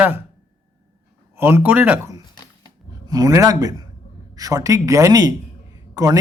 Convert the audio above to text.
On করে রাখুন। মনে রাখবেন, সঠিক জ্ঞানই ক্রনিক।